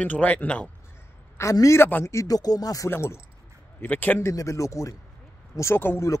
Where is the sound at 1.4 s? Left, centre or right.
Left.